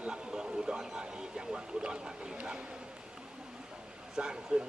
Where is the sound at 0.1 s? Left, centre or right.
Centre.